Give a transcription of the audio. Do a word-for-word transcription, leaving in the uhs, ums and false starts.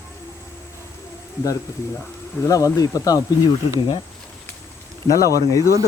இந்த இருக்குது பார்த்தீங்களா? இதெல்லாம் வந்து இப்போ தான் பிஞ்சு விட்டுருக்குங்க. நல்லா வருங்க. இது வந்து.